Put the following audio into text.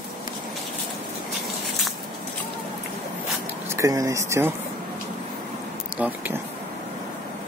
Тут каменный стіл, лавки.